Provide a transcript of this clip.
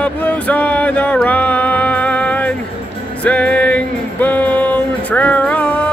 Blues on the run. Zing, boom, Trero.